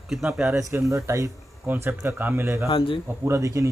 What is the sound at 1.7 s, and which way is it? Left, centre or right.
Speech, right.